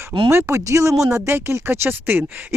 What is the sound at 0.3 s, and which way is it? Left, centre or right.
Speech, right.